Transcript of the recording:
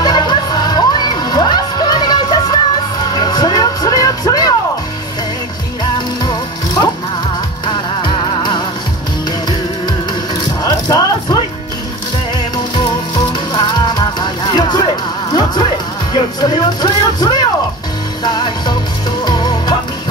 ただきます。応援よろしくお願いいたします。よっちょれよっちょれよっちょれよ。さあさあそい。よっちょれよっちょれよっちょれよっちょれよっちょれよ。